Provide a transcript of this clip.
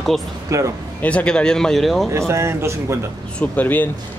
Costo. Claro. Esa quedaría en mayoreo. Está en 250. Súper bien.